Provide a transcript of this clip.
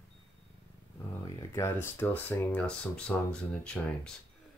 Oh yeah, God is still singing us some songs in the chimes.